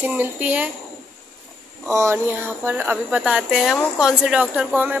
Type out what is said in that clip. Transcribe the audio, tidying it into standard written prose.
मिलती है। और यहाँ पर अभी बताते हैं वो कौन से डॉक्टर को हमें।